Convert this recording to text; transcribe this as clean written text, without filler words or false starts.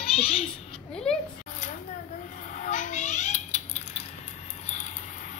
Aliens, Aliens.